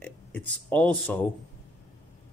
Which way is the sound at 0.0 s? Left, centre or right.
Centre.